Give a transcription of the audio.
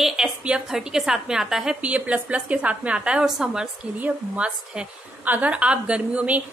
SPF 30 के साथ में आता है, PA++ के साथ में आता है और समर्स के लिए मस्ट है। अगर आप गर्मियों में